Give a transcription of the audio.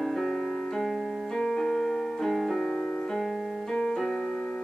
(no speech)